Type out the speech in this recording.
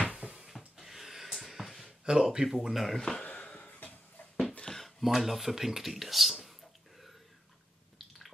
A lot of people will know my love for pink Adidas.